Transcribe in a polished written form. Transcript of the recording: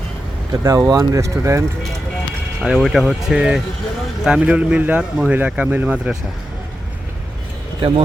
এটা the one restaurant, আর ওইটা হচ্ছে তামিরুল মিল্লাত মহিলা কামিল মাদ্রাসা। এটা।